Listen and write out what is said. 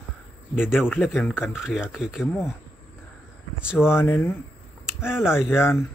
Ni deuh hlekin kan hria khi khi maw. Chuanin helai hian.